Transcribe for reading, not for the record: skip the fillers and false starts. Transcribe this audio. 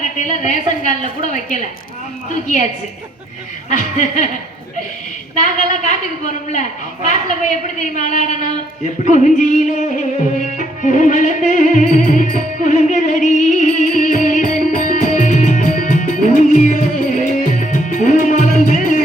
அட்டையில ration கார்டுல கூட வைக்கல, தூக்கியாச்சு. நாங்கெல்லாம் காட்டுக்கு போறோம்ல, காட்டுல போய் எப்படி தெரியுமா விளையாடணும்? எப்படி? குறிஞ்சியிலே பூமலர்ந்து குலுங்குதடி. குறிஞ்சியிலே பூமலர்ந்து.